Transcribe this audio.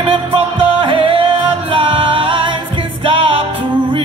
From the headlines, can't stop to